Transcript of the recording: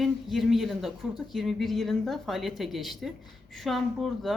20 yılında kurduk, 21 yılında faaliyete geçti. Şu an burada.